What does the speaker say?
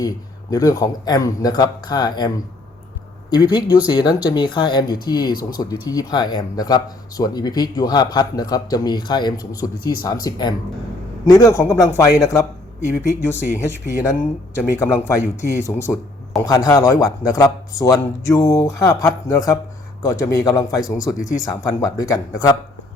ในเรื่องของแอมป์นะครับค่าแอมป์ EVPIX U4 นั้นจะมีค่าแอมป์อยู่ที่สูงสุดอยู่ที่ 25 แอมป์นะครับ ส่วน EVPIX U5 พัดนะครับจะมีค่าแอมป์สูงสุดอยู่ที่ 30 แอมป์ ในเรื่องของกำลังไฟนะครับ EVPIX U4 HP นั้นจะมีกำลังไฟอยู่ที่สูงสุด 2,500 วัตต์นะครับ ส่วน U5 พัดนะครับก็จะมีกำลังไฟสูงสุดอยู่ที่ 3,000 วัตต์ด้วยกันนะครับ